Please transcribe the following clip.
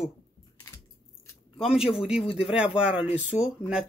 Comme je vous dis, vous devrez avoir le seau naturel.